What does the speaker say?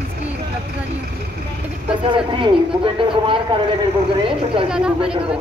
की उपलब्धता नहीं होती। भूपेंद्र कुमार कार्यालय में रिपोर्ट करें। ज़्यादा हमारे गाँव में।